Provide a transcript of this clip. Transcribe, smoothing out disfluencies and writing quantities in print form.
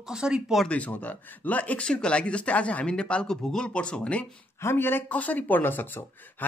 कसरी पढ्दैछौँ त? ल एकछिनको लागि जस्तै आज हामी नेपालको भूगोल पढ्छौँ भने हामी यसलाई कसरी पढ्न सक्छौँ?